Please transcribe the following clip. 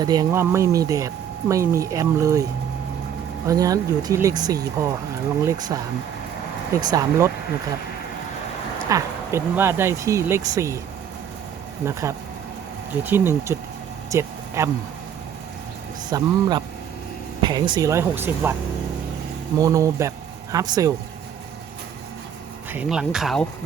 ดงว่าไม่มีแดดไม่มีแอมป์เลย เพราะฉะนั้นอยู่ที่เลข 4 พอลองเลข 3 เลข 3 ลดนะครับ อ่ะ เป็นว่าได้ที่เลข 4 นะครับ อยู่ที่ 1.7 แอมป์สำหรับแผง 460 วัตต์ โมโนแบบ half cell แผงหลังขาว